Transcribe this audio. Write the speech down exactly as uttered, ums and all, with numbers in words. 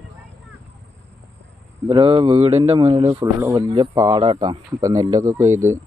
ഇവരെ വീടിന്റെ മുന്നിൽ ഫുള്ള് വലിയ പാടാട്ടോ. ഇപ്പം നെല്ലൊക്കെ കൊയ്ത്.